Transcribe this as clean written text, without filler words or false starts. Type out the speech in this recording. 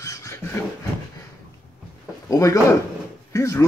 Oh my god, he's really.